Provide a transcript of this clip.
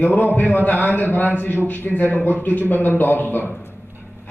Европын одоо Англи, Францын шүүгчдийн цалин 30 40 мянган доллар.